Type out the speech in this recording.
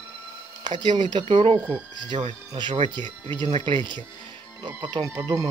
Хотел и татуировку сделать на животе в виде наклейки, но потом подумал.